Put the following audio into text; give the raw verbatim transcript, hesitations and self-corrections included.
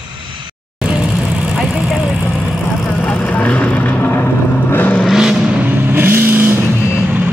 I think I was only ever up that maybe.